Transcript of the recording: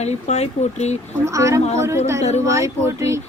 அளிப்பாய் போற்றி. ஓம் அறம்பொருள் தருவாய் போற்றி.